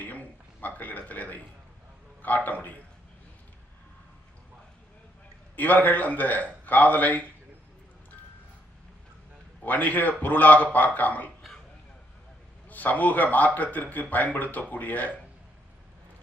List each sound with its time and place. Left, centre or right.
0.0 s a sound: left
2.2 s speech: left
5.5 s speech: left
9.6 s speech: left
12.6 s speech: left